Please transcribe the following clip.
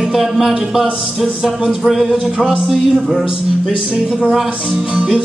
Take that magic bus to Zeppelin's Bridge across the universe. They say the grass is